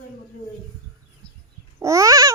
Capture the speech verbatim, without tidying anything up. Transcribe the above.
หมดเลย